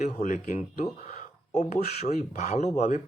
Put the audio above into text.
হলে কিন্তু অবশ্যই ভালোভাবে।